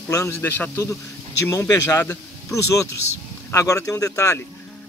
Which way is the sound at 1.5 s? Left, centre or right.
Left.